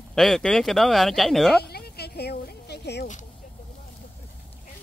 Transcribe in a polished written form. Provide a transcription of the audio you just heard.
Ê, cái đó ra nó cháy nữa. Lấy cái cây khiều, lấy cái cây khiều.